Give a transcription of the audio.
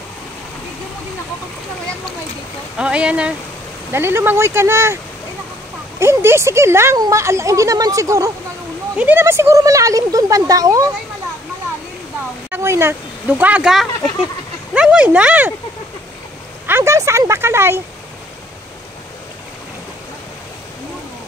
Video mo din ako kasi kaya mo may dito. Oh, ayan na. Dali, lumangoy ka na. Ay, nakakatakot. Hindi, sige lang. Hindi naman siguro. Hindi naman siguro malalim doon banda, oh. Ay, malalim daw. Langoy na. Dugaga. Langoy na. Hanggang saan ba, Kalay?